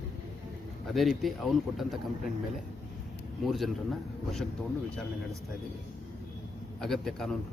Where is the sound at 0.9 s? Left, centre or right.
Centre.